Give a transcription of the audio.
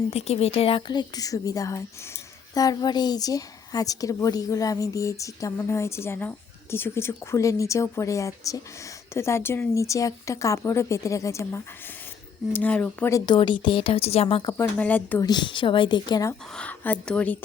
থেকে বেটে রাখলে একটু সুবিধা হয়। তারপরে এই যে আজকের বড়িগুলো আমি দিয়েছি, কেমন হয়েছে জানো? কিছু কিছু খুলে নিচেও পড়ে যাচ্ছে, তো তার জন্য নিচে একটা কাপড়ও পেতে রেখেছে মা। আর উপরে দড়িতে, এটা হচ্ছে জামা কাপড় মেলার দড়ি, সবাই দেখে নাও। আর দড়িতে।